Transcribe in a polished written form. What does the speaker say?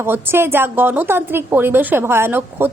হচ্ছে, যা গণতান্ত্রিক পরিবেশে ভয়ানক।